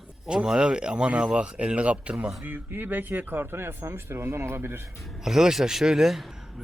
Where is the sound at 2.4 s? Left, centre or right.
Right.